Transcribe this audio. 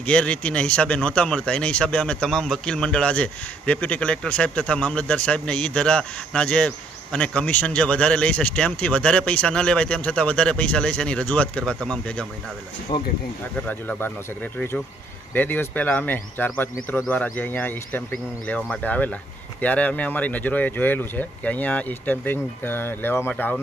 ગેરરીતિના હિસાબે નહોતા મળતા, એના હિસાબે અમે તમામ વકીલ મંડળ આજે ડેપ્યુટી કલેક્ટર સાહેબ તથા મામલતદાર સાહેબને ઈ ધરાના જે અને કમિશન જે વધારે લે છે, સ્ટેમ્પથી વધારે પૈસા ન લેવાય તેમ છતાં વધારે પૈસા લે છે, એની રજૂઆત કરવા તમામ ભેગા મળીને આવેલા છે. Okay, thank you. આગળ રાજુલા બારનો સેક્રેટરી છું. 2 દિવસ પહેલાં અમે 4-5 મિત્રો દ્વારા જે અહીંયા ઈ સ્ટેમ્પિંગ લેવા માટે આવેલા ત્યારે અમે અમારી નજરોએ જોયેલું છે કે અહીંયા ઈ સ્ટેમ્પિંગ લેવા માટે આવનાર.